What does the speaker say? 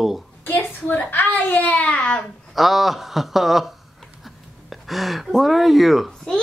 Guess what I am? Oh, what are you?